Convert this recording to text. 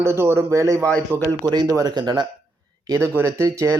ஆண்டுதோறும் வேலைவாய்ப்புகள் குறைந்து வருகின்றன. இது குறித்து.